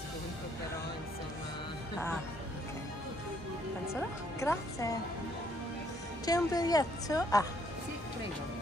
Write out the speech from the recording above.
Sconto però, insomma. Ah, ok. Penserò. Grazie. C'è un biglietto? Ah. Sì, prego.